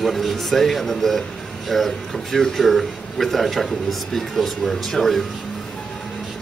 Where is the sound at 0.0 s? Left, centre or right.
Centre.